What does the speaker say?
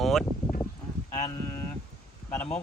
ด อัน บ้านนาโมง